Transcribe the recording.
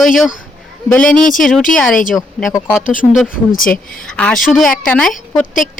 ওই যে বেলে নিয়েছি রুটি, আর এই যে দেখো কত সুন্দর ফুলছে। আর শুধু একটা নয়, প্রত্যেকটা।